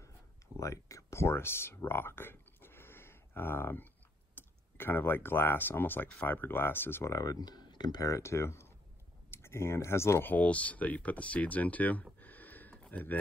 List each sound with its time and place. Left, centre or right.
0.6 s speech: left
7.1 s speech: left
8.0 s speech: left
10.2 s speech: left